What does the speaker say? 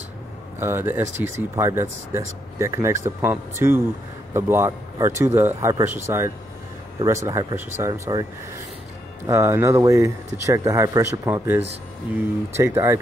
The STC pipe that connects the pump to the block, or to the high pressure side, the rest of the high pressure side, I'm sorry. Another way to check the high pressure pump is you take the